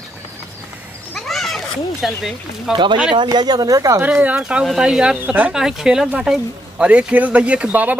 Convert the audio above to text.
चल बे। का भैया, कहाँ लिया जाता है का? अरे यार, का बताई यार, पता काहे खेलत बाटे। अरे खेलत भैया, एक बाबा।